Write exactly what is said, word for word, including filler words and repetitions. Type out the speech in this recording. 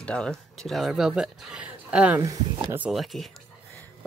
Dollar, two dollar bill, but um, that's a lucky.